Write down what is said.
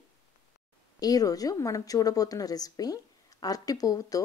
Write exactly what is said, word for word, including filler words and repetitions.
ఈరోజు మనం చూడబోతున్న రెసిపీ అరటి పువ్వుతో.